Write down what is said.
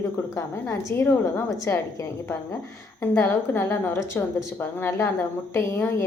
கொடுக்காம நான் ஜீரோவில் தான் வச்சு அடிக்கிறேன். இங்கே பாருங்கள், இந்த அளவுக்கு நல்லா நுரைச்சி வந்துருச்சு பாருங்கள். நல்லா அந்த முட்டையும்.